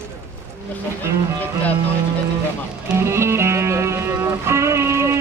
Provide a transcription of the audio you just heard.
Jos on nyt lykkää noin, niin heti romahtaa.